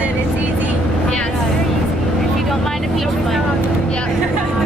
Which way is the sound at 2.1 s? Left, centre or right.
Centre.